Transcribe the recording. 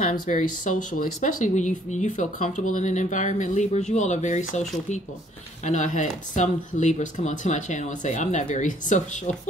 Very social, especially when you feel comfortable in an environment. Libras, you all are very social people. I know I had some Libras come onto my channel and say, I'm not very social.